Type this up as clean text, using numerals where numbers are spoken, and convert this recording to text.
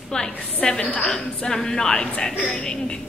Like 7 times, and I'm not exaggerating.